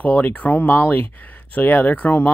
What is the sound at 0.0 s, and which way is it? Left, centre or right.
Speech, left.